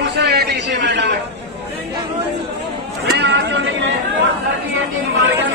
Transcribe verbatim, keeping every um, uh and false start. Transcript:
दूसरे A D C madam है, वे आ क्यों नहीं है? और सर की ये तीन बालियां।